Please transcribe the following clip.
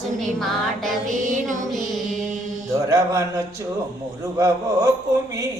మాట వినుమి. దొరవనుచు మురువబోకుమి.